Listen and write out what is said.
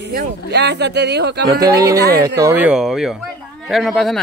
Hasta te dijo, Yo te dije, es que obvio, obvio. Pero no pasa nada.